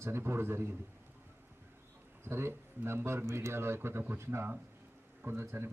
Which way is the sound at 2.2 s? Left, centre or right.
Right.